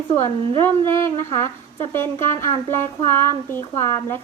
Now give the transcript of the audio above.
ส่วนเริ่มแรกนะคะ จะเป็นการอ่านแปลความตีความและ